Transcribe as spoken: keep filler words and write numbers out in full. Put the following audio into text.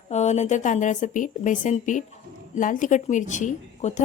नंतर तांदळाचं पीठ, बेसन पीठ, लाल तिखट मिरची, कोथिंबीर.